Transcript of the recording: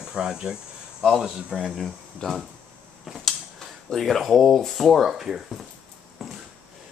Project. All this is brand new, done. Well, you got a whole floor up here.